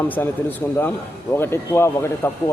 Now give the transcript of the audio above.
అంశాన్ని తెలుసుకుందాం. ఒకటి ఎక్కువ ఒకటి తక్కువ.